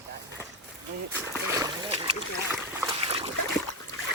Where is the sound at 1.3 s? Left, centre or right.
Centre.